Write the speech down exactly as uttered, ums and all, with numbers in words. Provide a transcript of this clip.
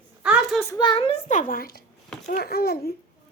Aa, tosbağımız da var. Şunu alalım.